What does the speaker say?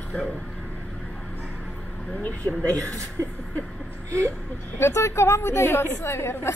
Стало. Ну, не всем дается. Да только вам и дается, наверное.